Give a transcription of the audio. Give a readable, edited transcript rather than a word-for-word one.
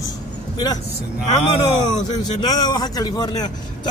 Mira, Ensenada. Vámonos, Ensenada, Baja California.